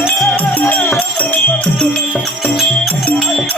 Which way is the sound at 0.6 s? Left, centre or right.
Left.